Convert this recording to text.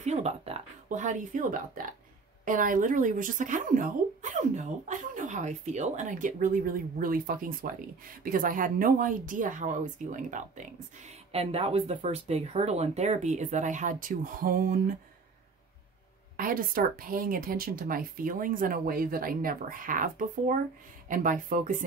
Feel about that? Well, how do you feel about that? And I literally was just like, I don't know. I don't know. I don't know how I feel. And I'd get really, really, really fucking sweaty because I had no idea how I was feeling about things. And that was the first big hurdle in therapy, is that I had to start paying attention to my feelings in a way that I never have before. And by focusing